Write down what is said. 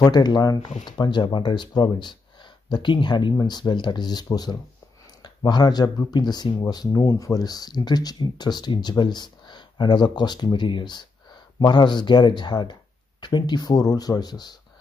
Fertile land of the Punjab under his province, the king had immense wealth at his disposal. Maharaja Bhupinder Singh was known for his rich interest in jewels and other costly materials. Maharaja's garage had 24 Rolls Royces.